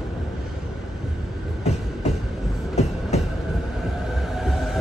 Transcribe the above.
(no speech)